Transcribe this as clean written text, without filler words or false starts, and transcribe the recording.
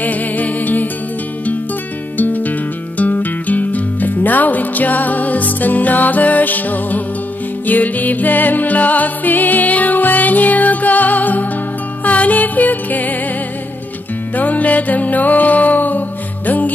But now it's just another show. You leave them laughing when you go. And if you care, don't let them know. Don't.